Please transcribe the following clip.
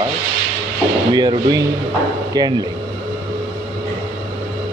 We are doing candling.